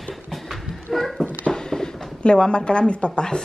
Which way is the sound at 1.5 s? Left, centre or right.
Centre.